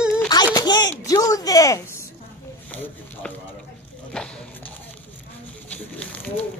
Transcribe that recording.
I can't do this! I live in Colorado.